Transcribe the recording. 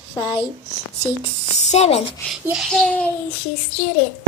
5, 6, 7. Yay! She did it.